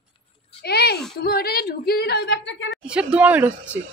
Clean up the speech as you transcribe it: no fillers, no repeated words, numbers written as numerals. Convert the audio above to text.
এই তুমি ওইটা যে ঢুকিয়ে দিলে ওই ব্যাগটা কেন? কিসের ধোঁয়া বেরোচ্ছে?